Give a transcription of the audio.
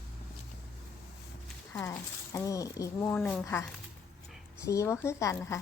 ค่ะ อันนี้อีกหมู่หนึ่งค่ะ สีบ่คือกันค่ะ